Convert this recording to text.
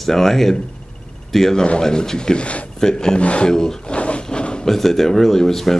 Now I had the other one which you could fit into with it that really was meant.